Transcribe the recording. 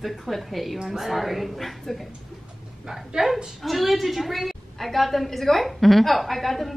The clip hit you, I'm sorry. It's okay. Don't. Julia, did you bring I got them. Is it going? Mm-hmm. Oh, I got them.